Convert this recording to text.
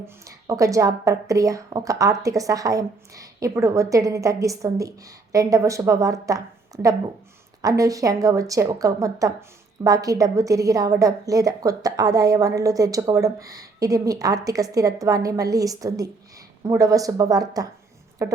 ఒక జాబ్ ప్రక్రియ, ఒక ఆర్థిక సహాయం ఇప్పుడు ఒత్తిడిని తగ్గిస్తుంది. రెండవ శుభవార్త, డబ్బు. అనూహ్యంగా వచ్చే ఒక మొత్తం, బాకీ డబ్బు తిరిగి రావడం లేదా కొత్త ఆదాయ వనరులు తెచ్చుకోవడం. ఇది మీ ఆర్థిక స్థిరత్వాన్ని మళ్ళీ ఇస్తుంది. మూడవ శుభవార్త.